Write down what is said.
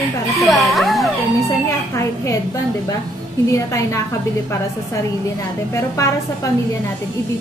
Para sa bagay natin. Minsan nga kahit headband, di ba? Hindi na tayo nakakabili para sa sarili natin. Pero para sa pamilya natin,